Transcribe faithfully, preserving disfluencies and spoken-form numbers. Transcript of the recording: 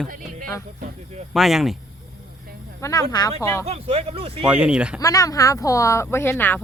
มายังนี่ มานำหาพอ พออยู่นี่แหละ มานำหาพอบ่เห็นหน้า。